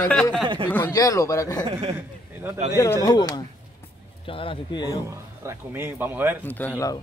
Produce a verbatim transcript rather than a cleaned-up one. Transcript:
Y con hielo para que. Hielo de jugo, man. Qué gran sequía yo. Racumín, vamos a ver. Un traje.